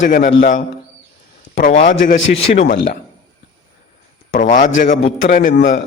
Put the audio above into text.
പ്രവാചകനല്ല, പ്രവാചക ശിഷ്യനുമല്ല, പ്രവാചകപുത്രനെന്ന്.